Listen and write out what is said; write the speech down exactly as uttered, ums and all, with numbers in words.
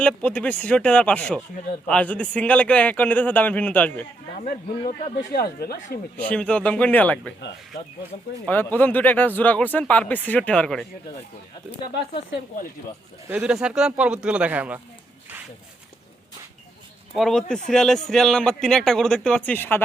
প্রতি পিস ছেষট্টি হাজার পাঁচশো। আর যদি সিঙ্গেলে কেউ এক এক করে নিতে চায়, দামের ভিন্নতা আসবে। দামের ভিন্নতা বেশি আসবে না, সীমিত। সীমিত দাম করে নেওয়া লাগবে। হ্যাঁ, দর দরদাম করে নিতে। অর্থাৎ প্রথম দুটো একটা জোড়া করছেন পার পিস ছেষট্টি হাজার করে। ছেষট্টি হাজার করে। আর দুটা বাচ্চা সেম কোয়ালিটি বাচ্চা। তো এই দুটো সাইড করে পরবর্তীগুলো দেখাই আমরা। পরবর্তী সিরিয়ালে সিরিয়াল নাম্বার তিনে একটা গরু দেখতে পাচ্ছি, সাদা।